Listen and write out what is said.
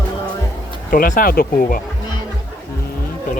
200 ตัวละ20ตัวผู้บ่ แม่น ตัวละ